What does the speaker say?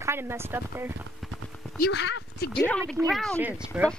Kind of messed up there. You have to get on the ground sense, bro.